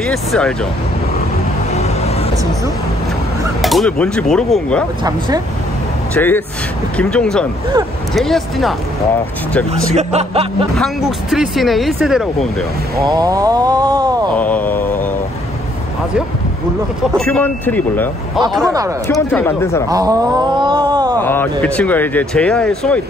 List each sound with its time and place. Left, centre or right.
0.0 s speech: centre
1.7 s vehicle: left
3.6 s speech: centre
6.1 s speech: centre
9.9 s speech: right
10.8 s speech: centre
13.0 s a sound: centre
14.3 s mantra: centre
17.2 s speech: centre
18.6 s a sound: centre
19.0 s speech: centre
19.9 s a sound: centre
21.2 s speech: centre